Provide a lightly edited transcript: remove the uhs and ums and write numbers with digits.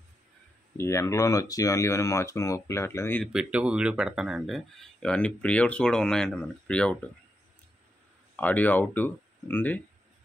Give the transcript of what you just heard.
ఈ ఎండలోని వచ్చి మళ్ళీ ఇవన్నీ మార్చుకుని ఓపిక లేవట్లేదు. ఇది పెట్టి ఒక వీడియో పెడతానండి. ఇవన్నీ ప్రీ అవుట్స్ కూడా ఉన్నాయండి మనకి. Pre out, audio out ఉంది.